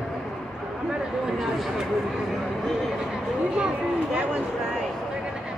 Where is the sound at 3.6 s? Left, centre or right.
Centre.